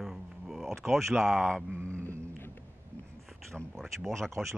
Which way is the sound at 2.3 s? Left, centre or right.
Left.